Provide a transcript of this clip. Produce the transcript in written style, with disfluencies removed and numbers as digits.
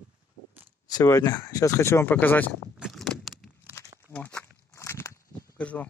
Сегодня. Сейчас хочу вам показать. Вот. Покажу.